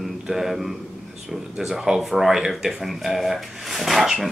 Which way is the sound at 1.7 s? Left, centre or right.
Centre.